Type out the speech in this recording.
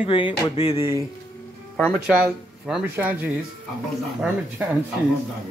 Ingredient would be the Parmesan cheese. Parmesan cheese.